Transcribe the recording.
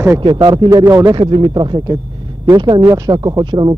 הארטילריה הולכת ומתרחקת. יש להניח שהכוחות שלנו